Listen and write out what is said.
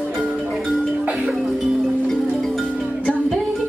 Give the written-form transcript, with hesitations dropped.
Don't